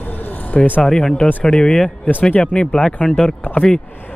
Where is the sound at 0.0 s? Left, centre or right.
Left.